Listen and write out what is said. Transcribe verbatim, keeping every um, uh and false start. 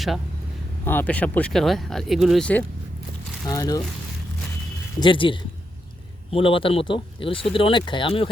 পেশাব পরিষ্কার হয়। আর এগুলো হয়েছে হলো জেরজির মূলা পাতার মতো, এগুলো সৌদির অনেক খায়, আমিও।